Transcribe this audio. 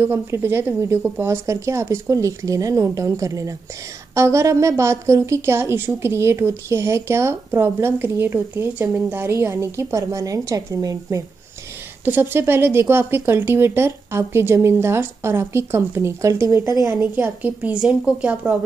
Complete हो जाए तो वीडियो को पॉज करके आप इसको लिख लेना, नोट डाउन कर लेना। अगर अब मैं बात करूँ कि क्या इशू क्रिएट होती है, क्या प्रॉब्लम क्रिएट होती है ज़मींदारी यानी कि परमानेंट सेटलमेंट में, तो सबसे पहले देखो आपके कल्टीवेटर, आपके ज़मींदार और आपकी कंपनी। कल्टीवेटर यानी कि आपके पीजेंट को क्या प्रॉब्लम।